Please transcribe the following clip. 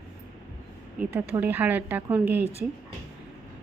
इथं थोडी हळद टाकून घ्यायची.